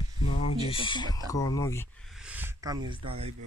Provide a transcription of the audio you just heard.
No gdzieś koło nogi. Tam jest dalej był.